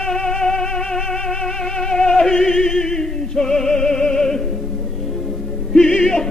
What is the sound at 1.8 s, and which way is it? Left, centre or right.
Music, centre.